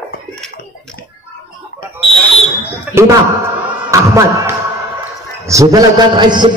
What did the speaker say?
Imam Ahmad sudah lakukan receive.